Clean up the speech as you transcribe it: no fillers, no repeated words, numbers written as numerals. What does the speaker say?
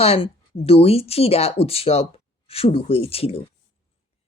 দই চিড়া উৎসব শুরু হয়েছিল।